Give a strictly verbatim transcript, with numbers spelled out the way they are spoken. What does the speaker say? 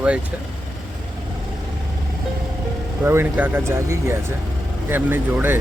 છે. પ્રવીણ કાકા જાગી ગયા છે, એમની જોડે.